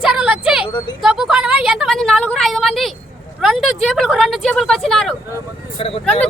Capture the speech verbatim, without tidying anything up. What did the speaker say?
వచ్చి దొబ్బుకొని పోయి ఎంతమంది, నలుగురు ఐదు మంది రెండు జీపులకు రెండు జీపులకు వచ్చినారు. రెండు.